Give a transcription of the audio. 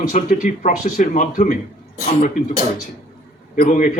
Consultative প্রসেসের মাধ্যমে আমরা কিন্তু করেছি এবং এখানে।